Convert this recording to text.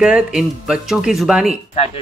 इन बच्चों की जुबानी।